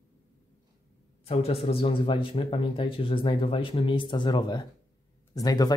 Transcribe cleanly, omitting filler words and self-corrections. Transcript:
Cały czas rozwiązywaliśmy. Pamiętajcie, że znajdowaliśmy miejsca zerowe.